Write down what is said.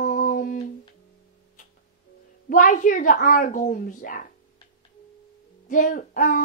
Right here the iron golem's at. They,